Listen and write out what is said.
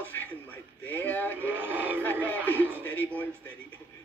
And my bear. Steady, boy, steady.